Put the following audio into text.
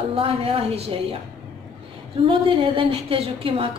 الله اللي راهي جاية. الموديل هذا نحتاجو كما.